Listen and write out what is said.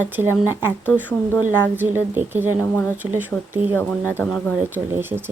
পারছিলাম না, এত সুন্দর লাগছিল দেখে যেন মনে হচ্ছিলো সত্যিই জগন্নাথ আমার ঘরে চলে এসেছে।